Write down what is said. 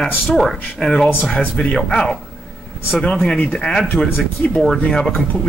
Mass storage, and it also has video out. So the only thing I need to add to it is a keyboard, and you have a completely